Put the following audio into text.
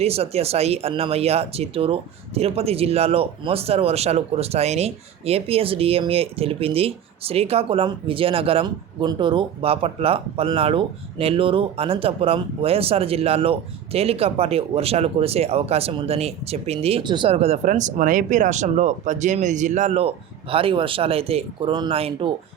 శ్రీ సత్యసాయి, అన్నమయ్య, చిత్తూరు, తిరుపతి జిల్లాల్లో మోస్తరు వర్షాలు కురుస్తాయని ఏపీఎస్డిఎంఏ తెలిపింది. శ్రీకాకుళం, విజయనగరం, గుంటూరు, బాపట్ల, పల్నాడు, నెల్లూరు, అనంతపురం, వైఎస్ఆర్ జిల్లాల్లో తేలికపాటి వర్షాలు కురిసే అవకాశం ఉందని చెప్పింది. చూసారు కదా ఫ్రెండ్స్, మన ఏపీ రాష్ట్రంలో 18 జిల్లాల్లో భారీ వర్షాలు అయితే కురనున్నాయంటూ.